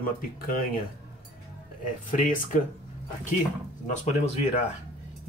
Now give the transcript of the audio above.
Uma picanha fresca. Aqui nós podemos virar.